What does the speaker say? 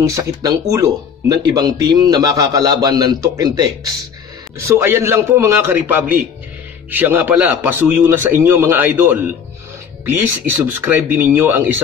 Sakit ng ulo ng ibang team na makakalaban ng Talk 'N Text. So ayan lang po mga ka-Republic. Siya nga pala, pasuyo na sa inyo mga idol. Please isubscribe din ninyo ang isa